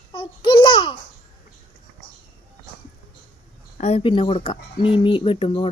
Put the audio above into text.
അത് പിന്നെ കൊടുക്കാം, മീമി വെട്ടുമ്പോൾ.